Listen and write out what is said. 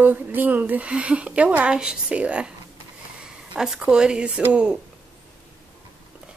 Lindo. Eu acho, sei lá. As cores, o...